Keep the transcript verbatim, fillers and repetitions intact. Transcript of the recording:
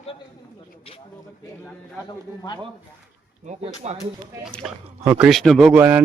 કૃષ્ણ ભગવાન.